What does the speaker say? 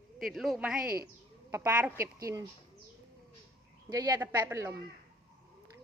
ติดลูกมาให้ป้าป้าเราเก็บกิน เยอะแยะตะแปะเป็นลม